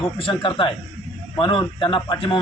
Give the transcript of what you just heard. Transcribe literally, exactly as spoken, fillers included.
उपोषण करताय, म्हणून त्यांना पाठिंबा.